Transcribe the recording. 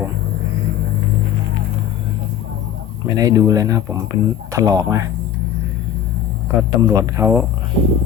ไม่ได้ดูเลยนะผมเป็นถลอกนะ ก็ตำรวจเขา